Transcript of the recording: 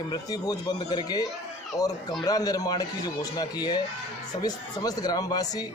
मृत्यु भोज बंद करके और कमरा निर्माण की जो घोषणा की है, सभी समस्त ग्रामवासी।